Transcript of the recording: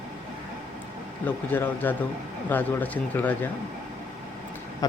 Lakhojirao Jadhav Rajwada Sindkhed Raja.